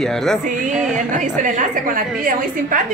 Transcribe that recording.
¿Verdad? Sí, él nos hizo el enlace con la tía, muy simpático.